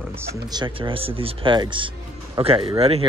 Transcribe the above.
Let's check the rest of these pegs. Okay, you ready? Here.